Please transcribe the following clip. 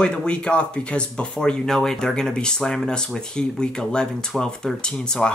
The week off, because before you know it, they're going to be slamming us with heat week 11, 12, 13. So I